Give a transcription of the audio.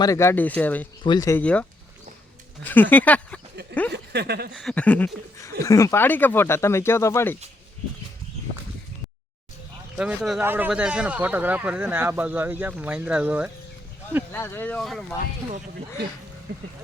મારી ગાડી છે ભાઈ, ભૂલ થઈ ગયો. પાડી કે ફોટા તમે કયો તો પાડી. તો મિત્રો, આપણે બધા છે ને ફોટોગ્રાફર છે ને આ બાજુ આવી ગયા, મહિન્દ્રા જોવે.